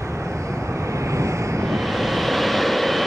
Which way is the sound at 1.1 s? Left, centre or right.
Right.